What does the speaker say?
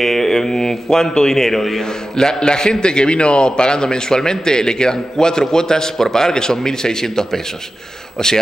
¿Cuánto dinero, digamos? La gente que vino pagando mensualmente le quedan 4 cuotas por pagar, que son 1.600 pesos. O sea,